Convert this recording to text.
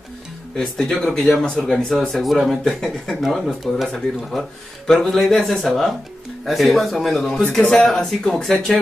Yo creo que ya más organizado seguramente, ¿no? Nos podrá salir mejor. Pero pues la idea es esa, ¿va? Así más o menos vamos pues que sea así como que sea chévere.